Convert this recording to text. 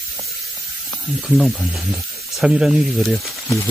금방 봤는데. 3이라는 게 그래요.